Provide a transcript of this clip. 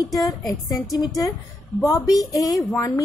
Meter 8 centimeter, Bobby A 1.